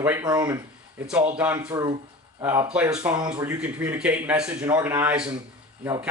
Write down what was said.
Weight room, and it's all done through players' phones where you can communicate and message and organize and, you know,